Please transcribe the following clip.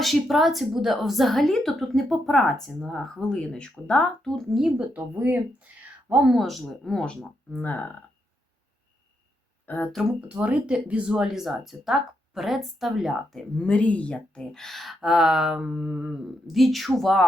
Вашій праці буде взагалі-то тут не по праці, на хвилиночку, да? Тут нібито вам можна творити візуалізацію, так? Представляти, мріяти, відчувати.